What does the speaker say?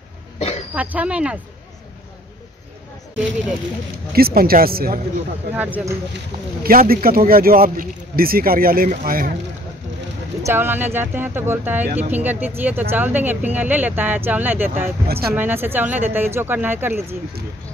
5-6 महीना से। देवी देवी। किस पंचायत से है? घर जमीन। क्या दिक्कत हो गया जो आप डीसी कार्यालय में आए हैं? चावल आने जाते हैं तो बोलता है कि फिंगर दीजिए तो चावल देंगे, फिंगर ले लेता है, चावल नहीं देता है। 6 महीना से चावल नहीं देता है, जो करना है कर लीजिए।